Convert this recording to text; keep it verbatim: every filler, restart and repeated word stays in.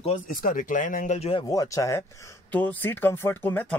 Because इसका recline angle जो है वो अच्छा है, तो सीट कंफर्ट को मैं।